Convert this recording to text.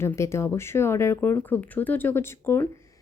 পেতে অবশ্যই অর্ডার করুন, খুব দ্রুত যোগাযোগ করুন।